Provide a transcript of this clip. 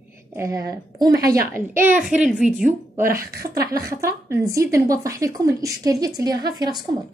بقوا معايا لآخر الفيديو، راح خطره على خطره نزيد نوضح لكم الاشكاليات اللي راها في راسكم.